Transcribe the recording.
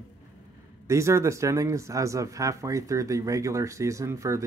These are the standings as of halfway through the regular season for the